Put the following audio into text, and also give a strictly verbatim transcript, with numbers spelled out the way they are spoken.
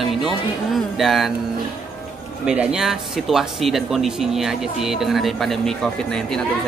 Minum Mm-mm. dan bedanya situasi dan kondisinya aja sih dengan adanya pandemi covid sembilan belas atau bisa.